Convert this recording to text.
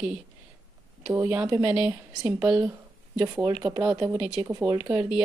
की। तो यहाँ पे मैंने सिंपल जो फोल्ड कपड़ा होता है वो नीचे को फोल्ड कर दिया।